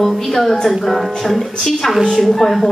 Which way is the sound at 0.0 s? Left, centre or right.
Centre.